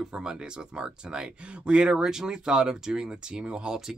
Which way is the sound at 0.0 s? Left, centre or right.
Centre.